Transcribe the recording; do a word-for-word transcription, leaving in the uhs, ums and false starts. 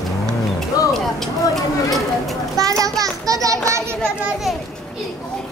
Bang, bang, bang. Dua, dua, dua, dua, dua.